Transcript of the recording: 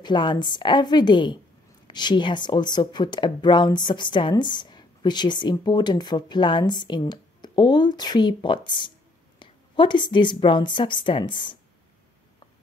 Plants every day. She has also put a brown substance which is important for plants in all three pots. What is this brown substance?